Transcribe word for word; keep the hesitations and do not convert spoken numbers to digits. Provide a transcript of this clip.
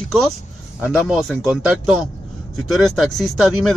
Chicos, andamos en contacto. Si tú eres taxista, dime.